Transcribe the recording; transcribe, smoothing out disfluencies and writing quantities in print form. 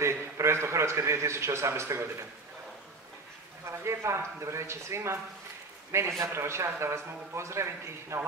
Prvenstvo Hrvatske 2018. godine. Hvala lijepa, dobro večer svima. Meni je zapravo čast da vas mogu pozdraviti na